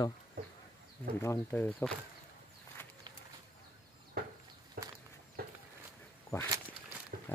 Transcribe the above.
ꞌNón tơ cốc. Quả.